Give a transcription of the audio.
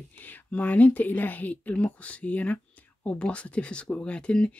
Maalinta Ilaahay ilmo ku siiyana oo positive isku ogaatidna.